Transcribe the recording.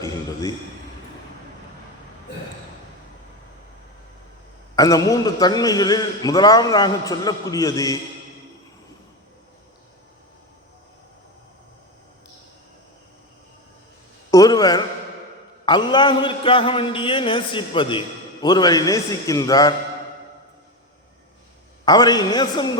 அந்த மூன்று தன்மைகளில் முதலாவதாக சொல்லக்கூடியது, ஒருவர் அல்லாஹுவிற்காக வேண்டியே நேசிப்பது. ஒருவரை நேசிக்கின்றார், அவரை நேசம்.